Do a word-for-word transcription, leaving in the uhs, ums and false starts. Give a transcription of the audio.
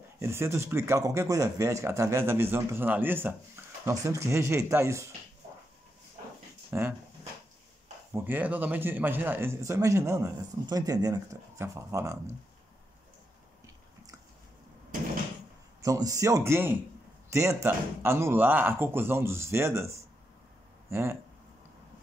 Eles tentam explicar qualquer coisa védica através da visão personalista, nós temos que rejeitar isso, né? Porque é totalmente imagina, eu estou imaginando, eu não estou entendendo o que está falando, né? Então, se alguém tenta anular a conclusão dos Vedas, né?